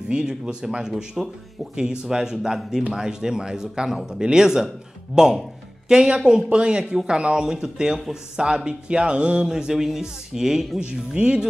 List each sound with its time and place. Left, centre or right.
0.1 s speech: centre
10.8 s speech: centre